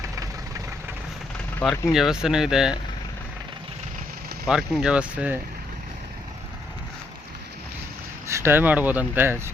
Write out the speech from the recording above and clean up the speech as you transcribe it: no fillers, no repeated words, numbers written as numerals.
Parking ವ್ಯವಸ್ಥೆನೂ ಇದೆ. Parking ವ್ಯವಸ್ಥೆ, stay ಮಾಡ್ಬೋದಂತೆ.